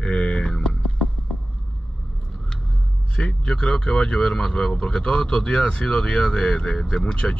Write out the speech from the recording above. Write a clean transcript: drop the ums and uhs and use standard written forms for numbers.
Sí, yo creo que va a llover más luego, porque todos estos días han sido días de mucha